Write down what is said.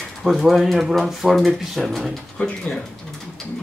Pozwolenie na broń w formie pisemnej. Chodzi nie.